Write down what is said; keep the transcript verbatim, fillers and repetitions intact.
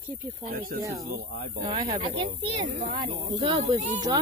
Keep your phone That's just his little eyeball. No, I have it. I can see his body. No, but if you draw.